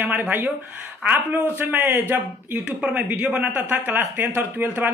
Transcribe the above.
हमारे भाइयों, आप लोगों से मैं जब YouTube पर मैं वीडियो बनाता था क्लास 10th और 12th वाले।